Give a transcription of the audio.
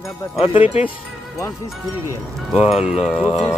Oh, 3 piece? 1 piece 3 riyal. Wala.